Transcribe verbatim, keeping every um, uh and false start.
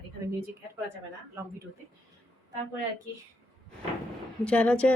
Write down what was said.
এখানে music add করা যাবে না লং ভিডিওতে। তারপরে আর কি। যারা যারা।